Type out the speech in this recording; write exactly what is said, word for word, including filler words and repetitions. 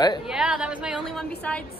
Right? Yeah, that was my only one besides.